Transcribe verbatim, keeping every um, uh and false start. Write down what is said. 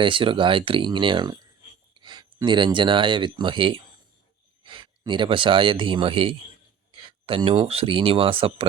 വെങ്കടേശ്വര ഗായത്രി ഇങ്ങനെയാണ്. നിരഞ്ജനായ വിദ്മഹേ നിരപശായ ധീമഹി തന്നോ ശ്രീനിവാസ.